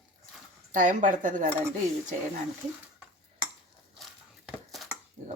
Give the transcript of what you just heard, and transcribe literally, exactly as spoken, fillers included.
Time పడుతుంది కదండి ఇవి చేయడానికి. ఇక.